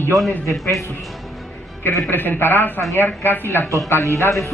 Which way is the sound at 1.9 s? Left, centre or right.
Left.